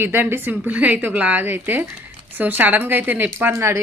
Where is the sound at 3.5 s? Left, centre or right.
Right.